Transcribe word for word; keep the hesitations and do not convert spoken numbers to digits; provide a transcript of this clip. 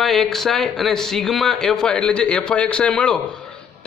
XI અને sigma FI, એટલે જે એફઆઈ એક્સઆઈ મળો.